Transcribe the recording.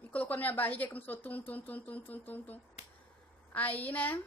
E colocou na minha barriga e começou tum, tum, tum, tum, tum, tum, tum. Aí, né?